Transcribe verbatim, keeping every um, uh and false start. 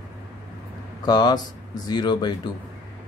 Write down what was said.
Cos zero by two.